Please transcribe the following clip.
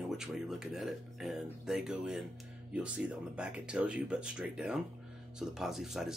Which way you're looking at it, and they go in, you'll see that on the back it tells you, but straight down. So the positive side is